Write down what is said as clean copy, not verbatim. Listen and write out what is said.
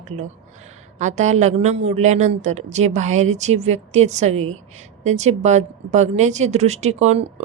आता लग्न मोडल्यानंतर जे बाहेरची व्यक्ती आहेत सगळी, त्यांचे बघण्याचे दृष्टिकोन.